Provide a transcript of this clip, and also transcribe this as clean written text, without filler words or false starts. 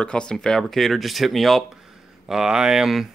A custom fabricator, just hit me up. I am